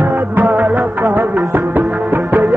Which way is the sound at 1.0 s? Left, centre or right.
Right.